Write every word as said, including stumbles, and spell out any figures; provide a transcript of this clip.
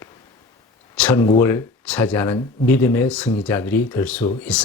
천국을 차지하는 믿음의 승리자들이 될 수 있습니다.